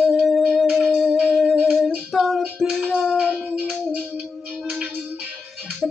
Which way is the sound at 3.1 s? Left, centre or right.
Centre.